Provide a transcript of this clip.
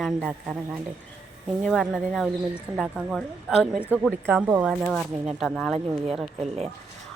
ഞാൻ ഉണ്ടാക്കാറുങ്ങാണ്ട്. മിന്നു പറഞ്ഞതിന് അവൽ മിൽക്ക് ഉണ്ടാക്കാൻ, അവൽ മിൽക്ക് കുടിക്കാൻ പോകാമെന്ന് പറഞ്ഞു കേട്ടോ. നാളെ ന്യൂ ഇയർ ഒക്കെ അല്ലേ.